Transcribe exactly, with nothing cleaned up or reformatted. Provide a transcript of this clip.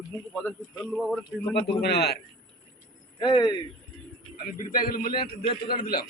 এই আমি বিড়ি পেয়ে গেলাম বলে দে তোকে দিলাম।